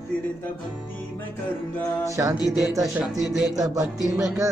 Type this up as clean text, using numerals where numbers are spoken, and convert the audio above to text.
देता भक्ति मैं करूंगा। शांति देता शक्ति देता भक्ति मैं।